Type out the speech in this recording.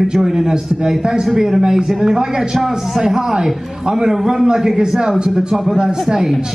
For joining us today. Thanks for being amazing. And if I get a chance to say hi, I'm going to run like a gazelle to the top of that stage.